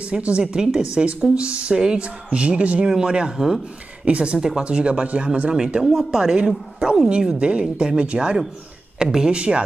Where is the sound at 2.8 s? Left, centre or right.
Centre.